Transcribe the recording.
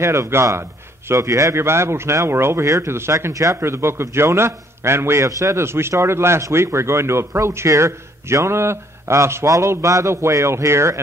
Ahead of God. So if you have your Bibles now, we're over here to the second chapter of the book of Jonah, and we have said as we started last week, we're going to approach here Jonah swallowed by the whale here.